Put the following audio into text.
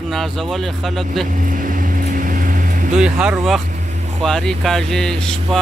نازولی خلک دی، دوی هر وخت خواري کاږي، شپه.